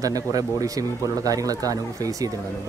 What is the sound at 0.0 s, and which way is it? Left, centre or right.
Speech, right.